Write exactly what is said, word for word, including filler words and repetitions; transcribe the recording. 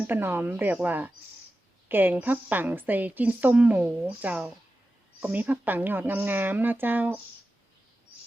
ป้าน้อมเรียกว่า แกงผักปังใส่จิ้นส้มหมูเจ้า ก็มีผักปังยอดงามๆนะเจ้า